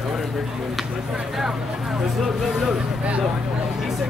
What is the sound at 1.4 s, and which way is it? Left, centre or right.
Speech, centre.